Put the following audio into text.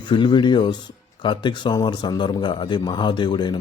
Full videos Karthika సోమవారం సందర్భంగా అదే మహాదేవుడైన.